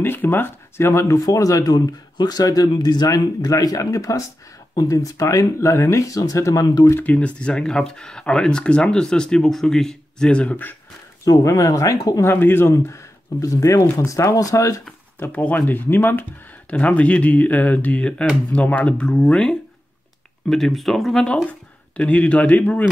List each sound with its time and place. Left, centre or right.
0.0 s speech: left
7.1 s speech: centre
11.2 s speech: left
12.3 s speech: left
12.6 s speech: left
15.1 s speech: left
16.7 s speech: centre